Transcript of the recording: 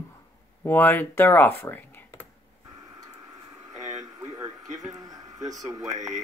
what they're offering. And we are giving this away.